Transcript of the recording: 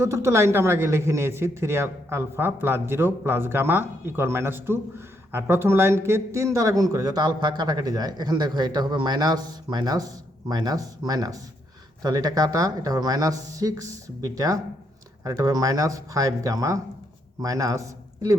চতুর্থ লাইনটা আমরা আগে লিখে নিয়েছি, three alpha plus zero plus gamma equal -2। আর প্রথম লাইনকে তিন দ্বারা গুণ করে যত আলফা কাটাকাটি যায়, এখানে দেখো এটা হবে minus minus minus minus, তাহলে এটা কাটা, এটা হবে -6 বিটা, আর এটা হবে -5 গামা মাইনাস 11।